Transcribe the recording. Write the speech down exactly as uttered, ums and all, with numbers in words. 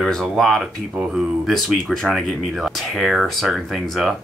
There was a lot of people who this week were trying to get me to like, tear certain things up.